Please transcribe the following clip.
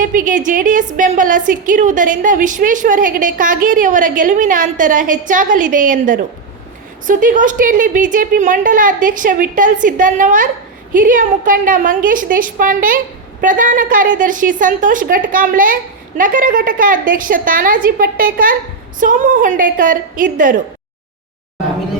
ಬಿಜೆಪಿಗೆ ಜೆಡಿಎಸ್ ಬೆಂಬಲ ಸಿಕ್ಕಿರುವುದರಿಂದ ವಿಶ್ವೇಶ್ವರ ಹೆಗಡೆ ಕಾಗೇರಿ ಅವರ ಗೆಲುವಿನ ಅಂತರ ಹೆಚ್ಚಾಗಲಿದೆ ಎಂದರು. ಸುದ್ದಿಗೋಷ್ಠಿಯಲ್ಲಿ ಬಿಜೆಪಿ ಮಂಡಲ ಅಧ್ಯಕ್ಷ ವಿಠ್ಠಲ್ ಸಿದ್ದಣ್ಣವರ್, ಹಿರಿಯ ಮುಖಂಡ ಮಂಗೇಶ್ ದೇಶಪಾಂಡೆ, ಪ್ರಧಾನ ಕಾರ್ಯದರ್ಶಿ ಸಂತೋಷ್ ಘಟ್ಕಾಂಬ್ಳೆ, ನಗರ ಘಟಕ ಅಧ್ಯಕ್ಷ ತಾನಾಜಿ ಪಟ್ಟೇಕರ್, ಸೋಮು ಹೊಂಡೇಕರ್ ಇದ್ದರು.